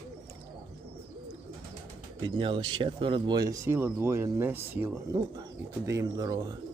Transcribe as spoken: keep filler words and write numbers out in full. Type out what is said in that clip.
Піднялось четверо, двоє сіло, двоє не сіло. Ну, і туди їм дорога.